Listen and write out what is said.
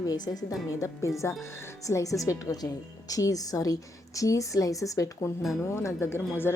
వేసేసి దాని మీద పిజ్జా స్లైసెస్ పెట్టుకోవచ్చు, చీజ్ స్లైసెస్ పెట్టుకుంటున్నాను. నా దగ్గర.